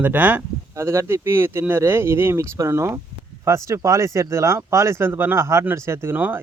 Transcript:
வந்துட்டேன். அதுக்கடுத்து பியூ தின்னரு இதையும் மிக்ஸ் பண்ணணும். ஃபஸ்ட்டு பாலிஷ் சேர்த்துக்கலாம். பாலிஷில் வந்து பார்த்தீங்கன்னா ஹார்ட்னர் சேர்த்துக்கணும்.